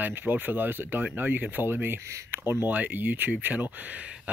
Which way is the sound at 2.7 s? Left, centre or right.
Right.